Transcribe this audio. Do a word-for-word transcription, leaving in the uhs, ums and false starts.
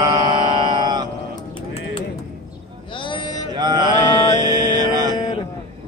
יאיר.